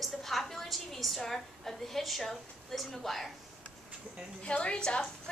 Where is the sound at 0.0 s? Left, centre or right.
Centre.